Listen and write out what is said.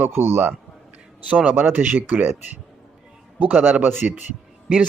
Kullan. Sonra bana teşekkür et. Bu kadar basit. Bir